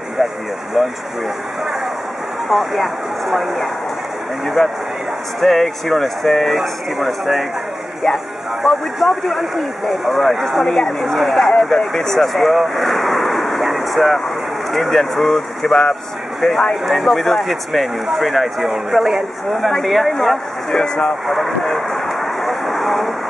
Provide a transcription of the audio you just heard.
You got here lunch grill. Oh, yeah, sirloin, yeah. And you got steak, sirloin steaks, T-bone steak. Yeah. Well, we'd rather do it on evening. All right. We just want to get, We got pizza as well. Yeah. Pizza, Indian food, kebabs. Okay. Right, and we do kids menu, 3.90 only. Brilliant. Thank you very much. Enjoy yourself. Have a good day.